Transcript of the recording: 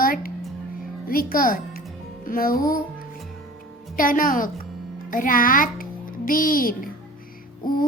विकत, मऊ टणक, रात दिन.